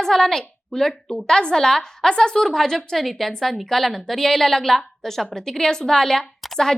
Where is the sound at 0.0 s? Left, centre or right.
Centre.